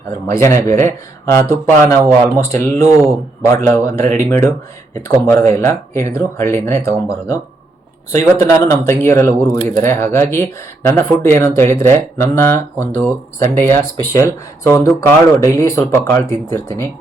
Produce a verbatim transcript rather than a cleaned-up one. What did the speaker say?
ಅದ್ರ ಮಜಾನೇ ಬೇರೆ. ಆ, ತುಪ್ಪ ನಾವು ಆಲ್ಮೋಸ್ಟ್ ಎಲ್ಲೂ ಬಾಟ್ಲ ಅಂದರೆ ರೆಡಿಮೇಡು ಎತ್ಕೊಂಬರೋದೇ ಇಲ್ಲ, ಏನಿದ್ರು ಹಳ್ಳಿಯಿಂದನೇ ತೊಗೊಂಬರೋದು. ಸೊ ಇವತ್ತು ನಾನು ನಮ್ಮ ತಂಗಿಯವರೆಲ್ಲ ಊರಿಗೆ ಹೋಗಿದ್ದಾರೆ. ಹಾಗಾಗಿ ನನ್ನ ಫುಡ್ ಏನು ಅಂತ ಹೇಳಿದರೆ, ನನ್ನ ಒಂದು ಸಂಡೆಯ ಸ್ಪೆಷಲ್. ಸೊ ಒಂದು ಕಾಳು, ಡೈಲಿ ಸ್ವಲ್ಪ ಕಾಳು ತಿಂತಿರ್ತೀನಿ.